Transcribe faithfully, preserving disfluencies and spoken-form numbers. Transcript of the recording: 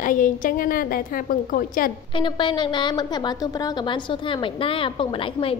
អីអញ្ចឹងណា ដែលថាពឹងខូចចិត្ត។ ហើយនៅពេលហ្នឹងដែរ មិត្តភក្តិរបស់ទូប្រុសក៏បានសួរថា មិនដែរឪពុកម្ដាយក្មេក